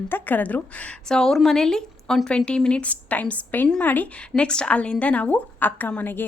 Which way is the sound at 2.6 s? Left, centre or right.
Centre.